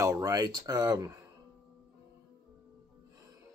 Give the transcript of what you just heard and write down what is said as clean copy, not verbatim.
Right?